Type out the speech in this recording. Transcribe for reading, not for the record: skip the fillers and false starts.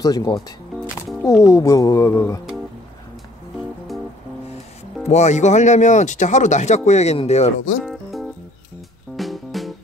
없어진 것 같아. 오, 뭐야, 뭐야, 뭐야, 뭐야. 와, 이거 하려면 진짜 하루 날 잡고 해야겠는데요, 여러분?